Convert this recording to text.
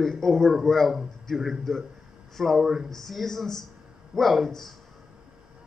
Overwhelmed during the flowering seasons. Well, it's